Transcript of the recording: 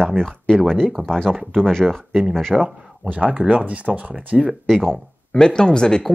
Armure éloignée, comme par exemple Do majeur et Mi majeur, on dira que leur distance relative est grande. Maintenant que vous avez